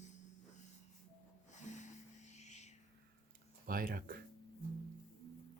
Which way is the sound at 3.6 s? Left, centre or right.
Right.